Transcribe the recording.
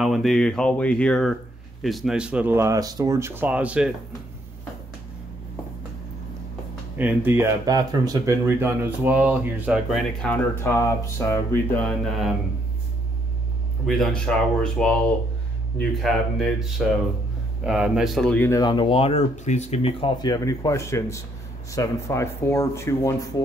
Now in the hallway here is nice little storage closet. And the bathrooms have been redone as well. Here's granite countertops, redone shower as well, new cabinets. So nice little unit on the water. Please give me a call if you have any questions. 754-214.